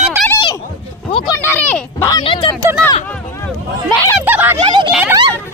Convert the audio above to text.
ఊకుండారి బాగుండని చెప్తున్నా. మేడంతో మాట్లాడలేదా?